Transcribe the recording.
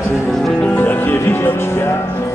Jakie widział świat.